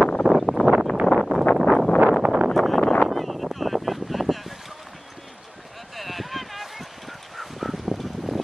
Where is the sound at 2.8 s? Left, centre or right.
Left.